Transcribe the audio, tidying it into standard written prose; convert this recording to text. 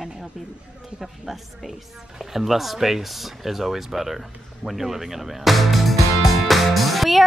And it'll be take up less space. And less space is always better when you're living in a van. We are